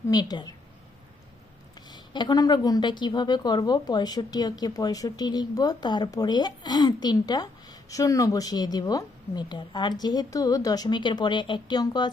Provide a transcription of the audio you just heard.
Metre. এখন আমরা গুণটা কিভাবে করব? 65 একে 65 লিখব, তারপরে তিনটা শূন্য বসিয়ে দিব মিটার। আর যেহেতু দশমিকের পরে একটি অঙ্ক।